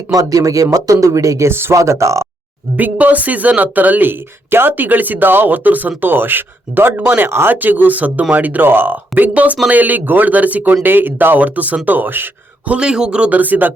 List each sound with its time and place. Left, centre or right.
0.4 s speech: right
1.5 s speech: right
1.7 s speech: right
2.7 s speech: right
9.3 s a man's voice: right
11.3 s speech: right
12.6 s a man's voice: right
13.3 s speech: right